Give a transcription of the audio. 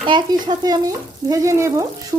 একই সাথে আমি ভেজে নেব।